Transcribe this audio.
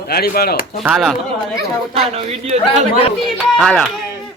ગાડી પાડો. હાલો હાલો.